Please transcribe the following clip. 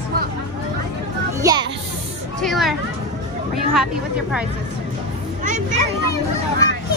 Yes. Taylor, are you happy with your prizes? I'm very happy.